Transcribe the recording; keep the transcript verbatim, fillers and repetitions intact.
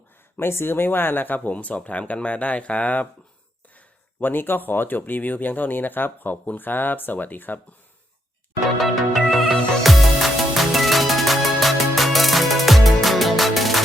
ไม่ซื้อไม่ว่านะครับผมสอบถามกันมาได้ครับ วันนี้ก็ขอจบรีวิวเพียงเท่านี้นะครับ ขอบคุณครับ สวัสดีครับ